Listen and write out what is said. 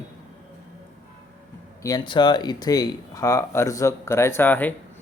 यांच्या इथे हा अर्ज करायचा आहे.